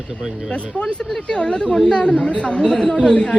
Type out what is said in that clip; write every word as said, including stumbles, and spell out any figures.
Responsibility ഉള്ളത് കൊണ്ടാണ് നമ്മൾ സമൂഹത്തിനോട് അത്.